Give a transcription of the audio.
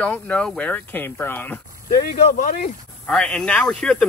Don't know where it came from. There you go, buddy. All right, and now we're here at the